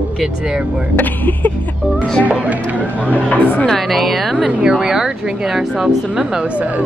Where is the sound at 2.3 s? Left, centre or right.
Right.